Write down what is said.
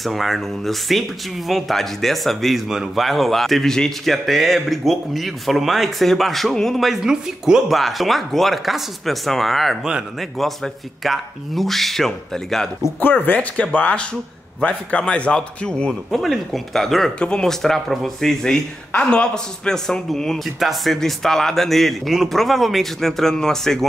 Ar no Uno. Eu sempre tive vontade, dessa vez, mano, vai rolar. Teve gente que até brigou comigo, falou: Mike, você rebaixou o Uno, mas não ficou baixo. Então agora, com a suspensão a ar, mano, o negócio vai ficar no chão, tá ligado? O Corvette, que é baixo, vai ficar mais alto que o Uno. Vamos ali no computador que eu vou mostrar pra vocês aí a nova suspensão do Uno que tá sendo instalada nele. O Uno provavelmente tá entrando numa